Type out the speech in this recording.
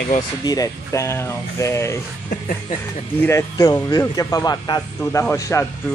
Negócio diretão, velho. Diretão, viu? Que é pra matar tudo, arrochar tudo.